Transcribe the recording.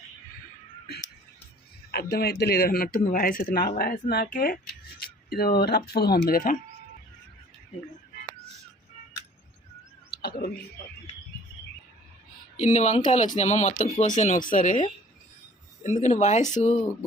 అర్థమైతే లేదు అన్నట్టుంది వాయిస్ అయితే. నా వాయిస్ నాకే ఇదో రఫ్గా ఉంది కదా. అక్కడ ఉంది. ఇన్ని వంకాయలు వచ్చినాయమ్మా, మొత్తం కోసాను ఒకసారి, ఎందుకంటే వాయిస్.